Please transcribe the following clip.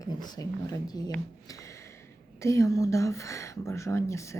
Він сильно радіє. Ти йому дав бажання.